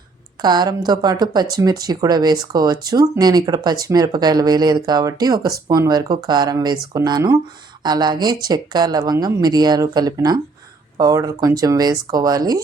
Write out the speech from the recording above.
కారంతో పాటు పచ్చిమిర్చి కూడా వేసుకోవచ్చు. నేను ఇక్కడ పచ్చిమిరపకాయలు వేయలేదు కాబట్టి ఒక స్పూన్ వరకు కారం వేసుకున్నాను. అలాగే చెక్క, లవంగం, మిరియాలు కలిపిన పౌడర్ కొంచెం వేసుకోవాలి.